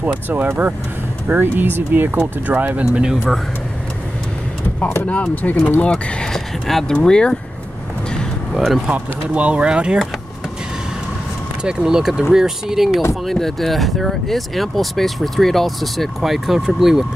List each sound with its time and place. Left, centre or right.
0.0 s speech: right
2.8 s speech: centre
5.0 s speech: left
8.5 s speech: centre
8.8 s speech: right
11.6 s speech: centre